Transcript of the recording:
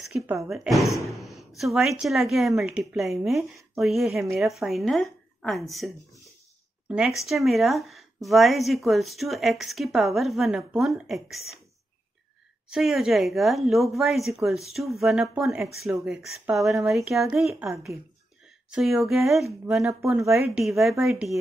की power x। सो y चला गया है मल्टीप्लाई में और ये है मेरा final answer. Next है मेरा y is equals to x की power 1 upon x। सो ये हो जाएगा log y is equals to 1 upon x log x। Power हमारी क्या आ गई आगे। सो ये हो गया है 1 upon y dy by d।